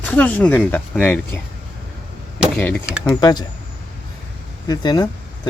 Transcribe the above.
틀어주시면 됩니다. 그냥 이렇게 이렇게 이렇게 하면 빠져요. 뛸 때는 또.